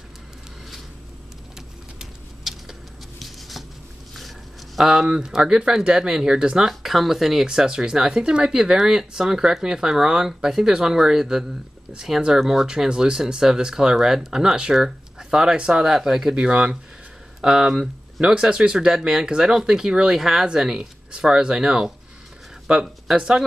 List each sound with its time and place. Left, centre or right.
2.4 s a sound: centre
3.2 s writing: centre
4.7 s speech: centre
6.7 s speech: centre
7.4 s speech: centre